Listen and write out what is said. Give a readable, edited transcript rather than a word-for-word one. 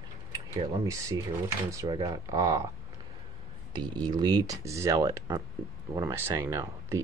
Here, let me see here. Which ones do I got? The Elite Zealot. What am I saying now? The